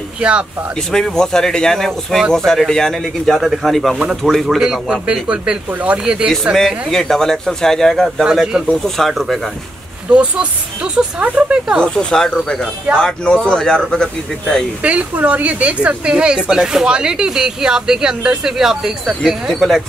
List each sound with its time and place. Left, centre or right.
0.2 s speech: centre
1.0 s speech: centre
4.6 s speech: centre
6.5 s speech: centre
8.2 s speech: centre
8.8 s speech: centre
10.0 s speech: centre
11.8 s speech: centre
14.8 s speech: right; by 19.8 s centre